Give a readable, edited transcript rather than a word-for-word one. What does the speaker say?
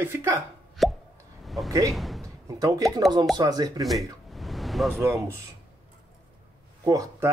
Ficar, ok? Então o que que nós vamos fazer primeiro? Nós vamos cortar.